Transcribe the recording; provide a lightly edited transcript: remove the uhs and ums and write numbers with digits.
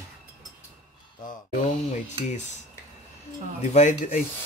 Ito, yung may cheese. Divide, ay,